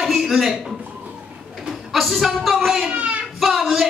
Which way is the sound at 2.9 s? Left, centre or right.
Right.